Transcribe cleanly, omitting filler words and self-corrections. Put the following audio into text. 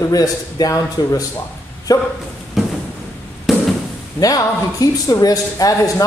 The wrist down to a wristlock. So now he keeps the wrist at his